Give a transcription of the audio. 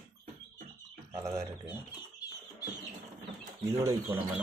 அழகாக இருக்குது. இதோட இப்போ நம்ம என்ன